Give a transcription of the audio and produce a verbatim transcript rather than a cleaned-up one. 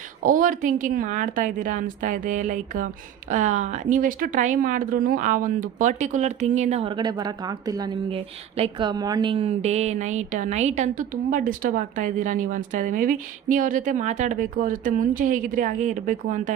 Over thinking ಮಾಡ್ತಾ ಇದ್ದೀರಾ ಅನಿಸ್ತಾ ಇದೆ. ಲೈಕ್ ನೀವೆಷ್ಟು ಟ್ರೈ ಮಾಡಿದ್ರೂ ಆ ಒಂದು ಪರ್ಟಿಕ್ಯುಲರ್ ಥಿಂಗಿಂದ ಹೊರಗಡೆ ಬರೋಕ್ಕಾಗ್ತಿಲ್ಲ ನಿಮಗೆ. Like morning, day, night night ಅಂತೂ ತುಂಬ ಡಿಸ್ಟರ್ಬ್ ಆಗ್ತಾ ಇದ್ದೀರಾ ನೀವು ಅನಿಸ್ತಾ ಇದೆ. ಮೇ ಬಿ ನೀವು ಅವ್ರ ಜೊತೆ ಮಾತಾಡಬೇಕು, ಅವ್ರ ಜೊತೆ ಮುಂಚೆ ಹೇಗಿದ್ರಿ ಹಾಗೆ ಇರಬೇಕು ಅಂತ.